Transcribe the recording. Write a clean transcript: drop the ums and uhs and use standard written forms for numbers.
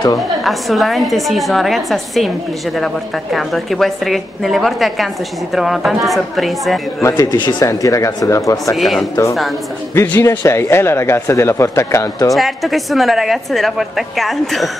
Assolutamente sì, sono una ragazza semplice della porta accanto, perché può essere che nelle porte accanto ci si trovano tante sorprese. Ma te ti ci senti ragazza della porta accanto? Abbastanza. Virginia Cei è la ragazza della porta accanto? Certo che sono la ragazza della porta accanto.